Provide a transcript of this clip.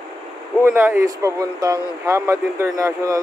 Una is papuntang Hamad International.